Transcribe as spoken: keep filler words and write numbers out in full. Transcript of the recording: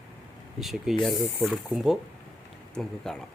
ഇഷയ്ക്ക് ഇയാൾക്ക് കൊടുക്കുമ്പോൾ നമുക്ക് കാണാം.